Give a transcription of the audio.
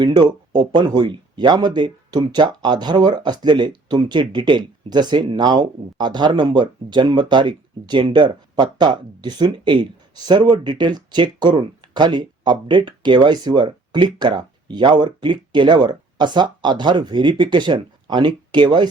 Window open होईल. यामध्ये तुमच्या आधारवर असलेले तुमचे डिटेल, जसे नाव, आधार नंबर, जन्मतारीख, जेंडर, पत्ता दिसून येईल. सर्व डिटेल चेक करून खाली अपडेट केवायसीवर क्लिक करा. यावर क्लिक केल्यावर असा आधार व्हेरिफिकेशन आणि केवायसी.